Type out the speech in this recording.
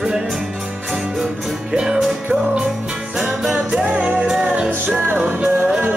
Samba.